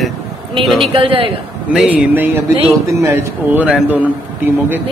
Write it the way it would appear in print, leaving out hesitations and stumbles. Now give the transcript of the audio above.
नहीं तो निकल जाएगा। नहीं, अभी 2-3 मैच और हैं दोनों टीमों के।